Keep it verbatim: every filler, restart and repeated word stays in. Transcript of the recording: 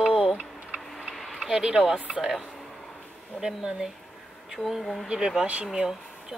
데리러 왔어요. 오랜만에 좋은 공기를 마시며.